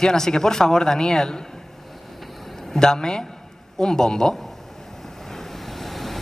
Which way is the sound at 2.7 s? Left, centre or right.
Centre.